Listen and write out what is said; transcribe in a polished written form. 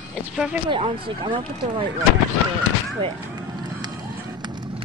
It's perfectly on sync. I'm gonna put the light right next to it. Wait.